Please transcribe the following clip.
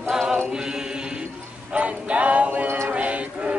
Maui, and now we're anchored.